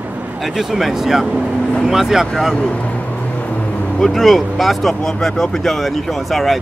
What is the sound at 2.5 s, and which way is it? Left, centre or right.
Vehicle, left.